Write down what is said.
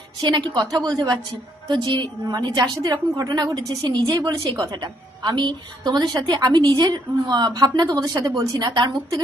সে নাকি কথা বলতে পারছে। তো যে মানে যার সাথে এরকম ঘটনা ঘটেছে সে নিজেই বলেছে এই কথাটা। আমি তোমাদের সাথে, আমি নিজের ভাবনা তোমাদের সাথে বলছি না, তার মুখ থেকে।